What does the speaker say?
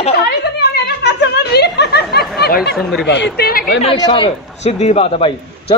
सारी दुनिया मेरे पास समझ रही है। भाई सुन मेरी बात। भाई मलिक साहब, सीधी बात है भाई।